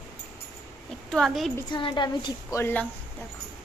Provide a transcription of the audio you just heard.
একটু আগেই বিছানাটা আমি ঠিক করলাম, দেখো।